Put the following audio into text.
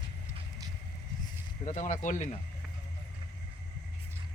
সেটা তো আমরা করলি না।